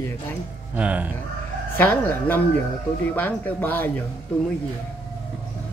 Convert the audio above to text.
Về đây. Sáng là 5 giờ tôi đi bán tới 3 giờ tôi mới về.